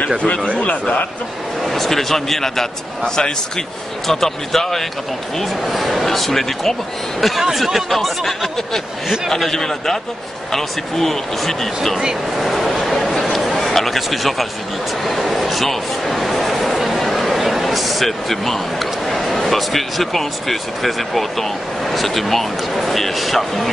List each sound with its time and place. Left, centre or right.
0.6 s a man's voice: left
1.6 s speech: centre
3.2 s speech: centre
4.1 s speech: centre
13.0 s a sound: centre
15.0 s speech: centre